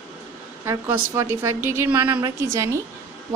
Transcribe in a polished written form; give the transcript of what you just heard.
আর cos 45 ডিগ্রির মান আমরা কি জানি?